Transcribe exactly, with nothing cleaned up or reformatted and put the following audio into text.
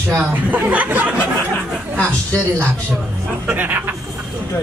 आश्चर्य लाग्छ मलाई।